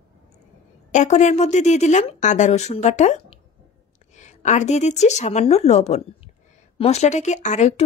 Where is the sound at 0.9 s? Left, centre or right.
Left.